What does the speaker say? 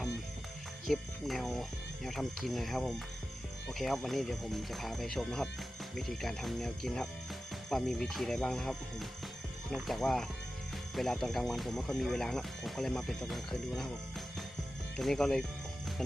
ำ คลิปแนวทำกินนะครับผม โอเคครับวันนี้เดี๋ยวผมจะพาไปชมนะครับ วิธีการทำแนวกินครับ ว่ามีวิธีอะไรบ้างนะครับผม นอกจากว่า เวลาตอนกลางวันผมไม่ค่อยมีเวลานะผมก็เลยมาเป็นตอนกลางคืนดูนะครับผม ตัวนี้ก็เลย